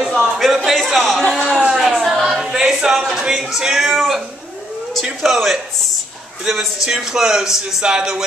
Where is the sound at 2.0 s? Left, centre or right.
Centre.